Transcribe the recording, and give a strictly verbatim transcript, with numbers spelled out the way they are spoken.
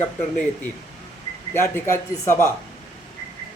हेलिकॉप्टरने येतील. त्या ठिकाणची सभा.